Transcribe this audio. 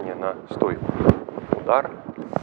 На стойку. Удар.